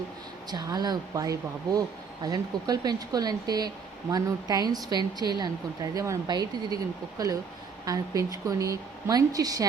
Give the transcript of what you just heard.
చాలా బాయ్ బాబో, అలాంటి కుక్కలు పెంచుకోవాలంటే మనం టైం స్పెండ్ చేయాలనుకుంటారు. అదే మనం బయట తిరిగిన కుక్కలు పెంచుకొని మంచి.